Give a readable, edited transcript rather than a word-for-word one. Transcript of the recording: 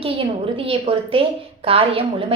நம்பிக்கையின் உறுதியை பொறுத்தே காரியம் முழுமை.